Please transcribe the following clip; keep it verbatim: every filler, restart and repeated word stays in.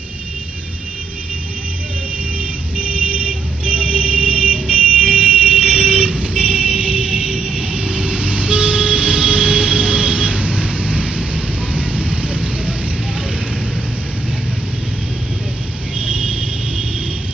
(no speech)